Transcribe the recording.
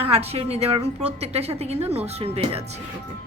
Heart shape নিতে পারবেন, প্রত্যেকটার সাথে কিন্তু নোজপিন পেয়ে যাচ্ছে। ওকে।